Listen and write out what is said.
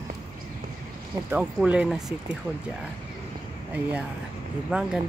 Ito ang kulay ng City Hall dyan. Ayan. Diba? Ang ganda.